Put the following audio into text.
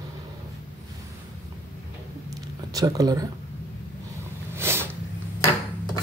अच्छा कलर है।